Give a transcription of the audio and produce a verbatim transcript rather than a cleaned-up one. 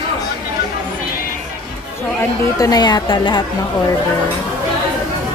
So, andito na yata lahat ng order.